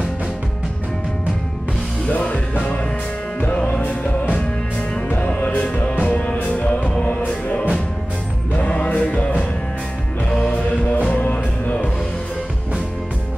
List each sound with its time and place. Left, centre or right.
2.0 s music: left
3.8 s music: left
8.5 s music: left